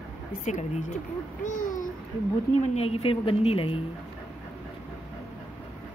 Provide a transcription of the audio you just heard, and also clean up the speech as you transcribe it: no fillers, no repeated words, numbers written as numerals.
इससे कर दीजिए, फिर भूतनी बन जाएगी, फिर वो गंदी लगेगी।